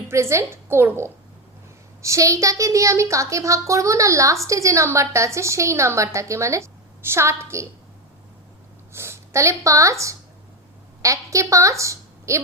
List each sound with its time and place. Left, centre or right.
0.1 s a woman's voice: right
8.9 s a woman's voice: right